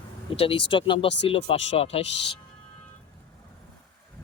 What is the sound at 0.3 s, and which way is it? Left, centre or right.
Speech, centre.